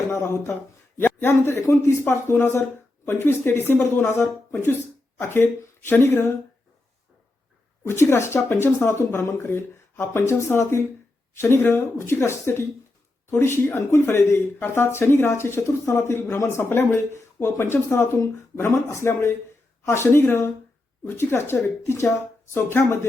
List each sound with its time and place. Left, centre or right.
0.1 s speech: left
7.9 s speech: left